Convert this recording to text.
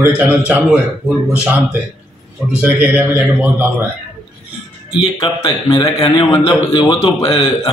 बड़े चैनल चालू है, वो शांत है और दूसरे के एरिया में जाके बॉल डाल रहा है। ये कब तक? मेरा कहने का मतलब वो तो।